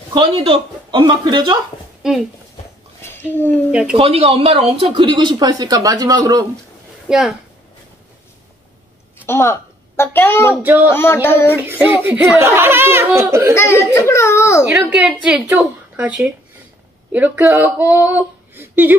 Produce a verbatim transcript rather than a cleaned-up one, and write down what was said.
건이도 엄마 그려줘? 응. 야, 줘. 건이가 엄마를 엄청 그리고 싶어 했으니까 마지막으로. 야. 엄마, 나 깨물. 먼저 엄마, 나 이쪽으로. 나 이쪽으로. 이렇게 했지, 좀. 다시. 이렇게 하고. 이게.